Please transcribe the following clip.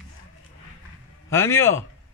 هانيه.